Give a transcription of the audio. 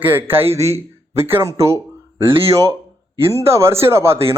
கைதி, விக்ரம் 2, லியோ இந்த வரிசையில் பார்த்தீங்கன்னா.